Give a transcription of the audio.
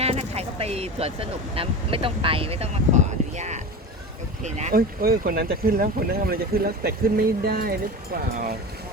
ถ้าใครก็ไปสวนสนุกนะไม่ต้องไปไม่ต้องมาขออนุญาต โอเคนะ เอ้ยเอ้ยคนนั้นจะขึ้นแล้ว คนนั้นกำลังจะขึ้นแล้ว แต่ขึ้นไม่ได้หรือเปล่า